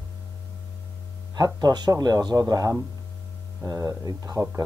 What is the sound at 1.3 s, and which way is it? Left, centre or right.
Speech, right.